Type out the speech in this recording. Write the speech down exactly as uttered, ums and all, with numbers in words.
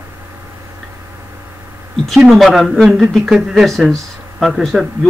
iki numaranın önünde dikkat ederseniz arkadaşlar.